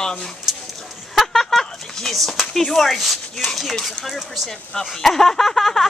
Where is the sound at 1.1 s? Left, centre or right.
Centre.